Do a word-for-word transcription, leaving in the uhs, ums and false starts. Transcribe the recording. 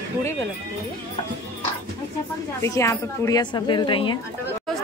पूड़ी बेला पूड़ी। देखिए यहाँ पे पूड़ियाँ सब बेल रही हैं।